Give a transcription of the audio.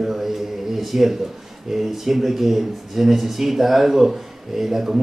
Es cierto, siempre que se necesita algo, la comuna.